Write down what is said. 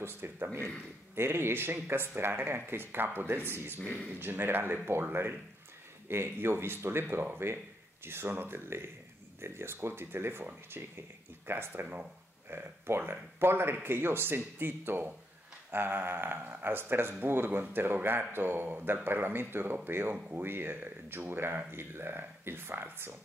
Strettamente e riesce a incastrare anche il capo del Sismi, il generale Pollari, e io ho visto le prove, ci sono degli ascolti telefonici che incastrano Pollari. Pollari che io ho sentito a Strasburgo interrogato dal Parlamento europeo in cui giura il falso.